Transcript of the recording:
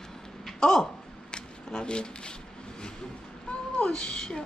Oh, I love you. Oh, shit.